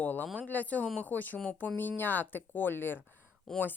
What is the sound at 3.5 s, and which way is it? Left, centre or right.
Speech, centre.